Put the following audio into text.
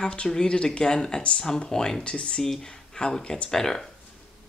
Have to read it again at some point to see how it gets better.